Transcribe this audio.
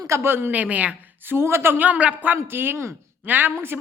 ก็เบิ่งแน่แหม สูก็ต้องยอมรับความจริงนะ มึงสิ